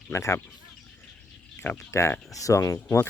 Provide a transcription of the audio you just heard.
นะครับ ครับก็ช่วงหัว